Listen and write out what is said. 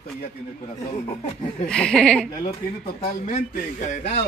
Ya tiene el corazón. Ya lo tiene totalmente encadenado.